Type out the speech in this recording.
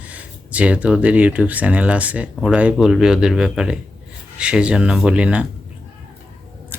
যেহেতু ওদের YouTube channel আছে, ওরাই বলবে ওদের ব্যাপারে, সেজন্য বলি না।